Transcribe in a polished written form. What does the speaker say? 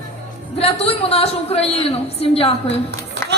Врятуймо нашу Україну. Всім дякую.